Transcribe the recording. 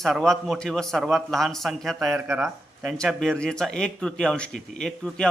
सर्वात मोठी व सर्वात लहान संख्या तयार करा. त्यांच्या बेरजेचा एक तृतीयांश किती? एक तृतीयांश.